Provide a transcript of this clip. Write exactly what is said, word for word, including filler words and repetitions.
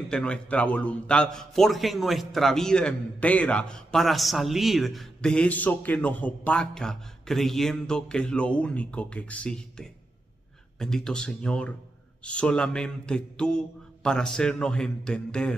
Nuestra voluntad, forjen nuestra vida entera para salir de eso que nos opaca, creyendo que es lo único que existe. Bendito Señor, solamente tú para hacernos entender.